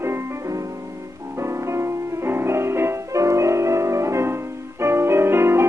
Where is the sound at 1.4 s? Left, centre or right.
Right.